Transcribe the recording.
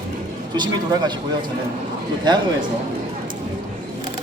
조심히 돌아가시고요. 저는 또 대학로에서.